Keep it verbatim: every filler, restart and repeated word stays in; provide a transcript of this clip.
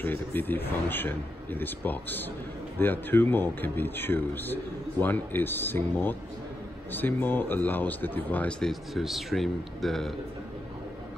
The B D function in this box. There are two more can be chosen. One is Sync mode. Sync mode allows the device to stream the